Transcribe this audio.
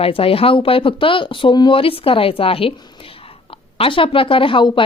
करायचा आहे. हा उपाय फक्त सोमवारीच करायचा आहे. अशा प्रकारे हा उपाय.